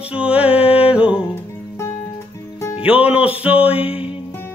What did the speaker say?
Consuelo. Yo no soy.